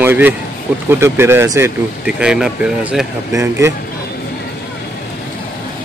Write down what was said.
Moi bi kot kot te berai ase, etu dikhai na berai ase apni khan ke.